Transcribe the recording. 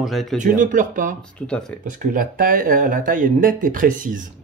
Tu J'allais te le dire. Ne pleures pas. Tout à fait. Parce que la taille est nette et précise.